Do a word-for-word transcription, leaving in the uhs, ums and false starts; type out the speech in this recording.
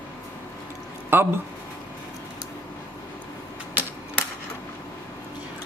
अब।